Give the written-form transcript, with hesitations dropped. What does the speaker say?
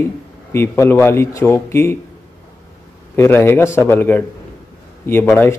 People वाली चौकी, फिर रहेगा सबलगढ़। ये बड़ा